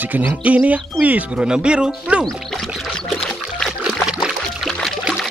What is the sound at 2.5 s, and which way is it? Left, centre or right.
Music, centre.